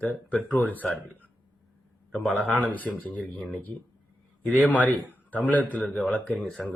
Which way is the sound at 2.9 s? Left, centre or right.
Centre.